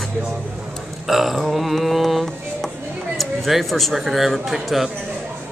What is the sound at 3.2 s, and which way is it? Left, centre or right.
A man's voice, centre.